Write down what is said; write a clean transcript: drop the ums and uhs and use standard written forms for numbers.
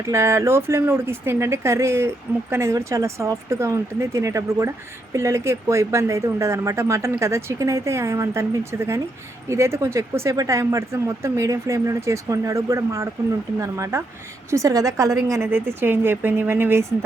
అట్లా లో ఫ్లేమ్లో ఉడికిస్తే ఏంటంటే కర్రీ ముక్క అనేది కూడా చాలా సాఫ్ట్గా ఉంటుంది. తినేటప్పుడు కూడా పిల్లలకి ఎక్కువ ఇబ్బంది అయితే ఉండదు అనమాట. మటన్ కదా, చికెన్ అయితే ఏమంత అనిపించదు, కానీ ఇదైతే కొంచెం ఎక్కువసేపు టైం పడుతుంది. మొత్తం మీడియం ఫ్లేమ్లోనే చేసుకోండి, అడుగు కూడా మాడకుండా ఉంటుంది అనమాట. చూసారు కదా, కలరింగ్ అనేది అయితే చేంజ్ అయిపోయింది ఇవన్నీ వేసిన.